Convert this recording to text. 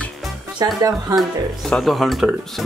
Shadowhunters. Shadowhunters.